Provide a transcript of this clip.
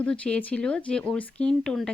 শুধু চেয়েছিল যে ওর স্কিন টোনটা।